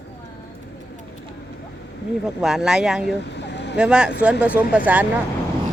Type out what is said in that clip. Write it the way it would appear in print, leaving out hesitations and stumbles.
มีผักหวานหลายอย่างอยู่ แบบว่าสวนผสมประสานเนาะ